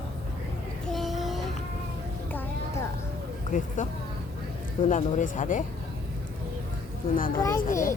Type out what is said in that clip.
그랬어? 누나 노래 잘해? 누나 노래 잘해?